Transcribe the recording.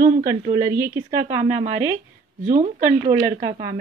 Zoom controller, ये किसका काम है? हमारे जूम कंट्रोलर का काम है।